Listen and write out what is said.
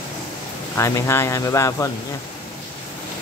22 23 phân nhé.